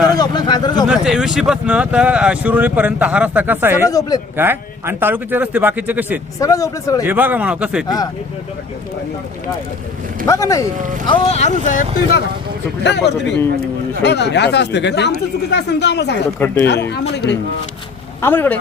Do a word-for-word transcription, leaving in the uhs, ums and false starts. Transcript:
झोपलं, खासदार झोपलाय. जुन्नरच्या एवीशीपासनं तर अ, शिरोलीपर्यंत हा रस्ता कसा आहे? सगळं झोपलेत. काय आणि तालुक्याचे रस्ते बाकीचे कसे आहेत? सगळं झोपले सगळे. हे बघा म्हणा कसं आहे ते. हा. बघा नाही, अहो अरुण साहेब, तुम्ही बघा, बघा बरं तुम्ही बघा. हे असं असतं का ते? जर आमचं चुकीचं असेल तर आम्हाला सांगा. खड्डे. अरे, आम्हाला इकडे, आम्हाला इकडे.